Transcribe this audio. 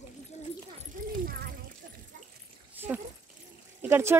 ఇక్కడ.